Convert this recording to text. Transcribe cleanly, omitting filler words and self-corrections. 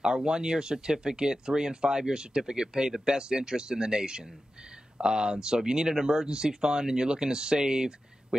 Our 1-year certificate, 3- and 5-year certificate pay the best interest in the nation. So if you need an emergency fund and you're looking to save, we